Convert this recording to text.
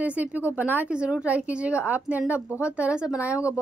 Recipe को बना के ज़रूर ट्राई कीजिएगा। आपने अंडा बहुत तरह से बनाया होगा।